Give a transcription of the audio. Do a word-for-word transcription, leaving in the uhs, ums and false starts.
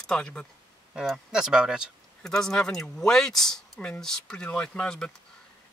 Touch, but yeah, that's about it. It doesn't have any weights. I mean, it's pretty light mouse, but.